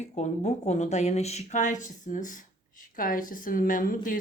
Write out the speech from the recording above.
Bu konuda yine şikayetçisiniz. Şikayetçisiniz, memnun değil.